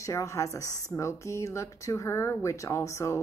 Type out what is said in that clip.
Cheryl has a smoky look to her, which also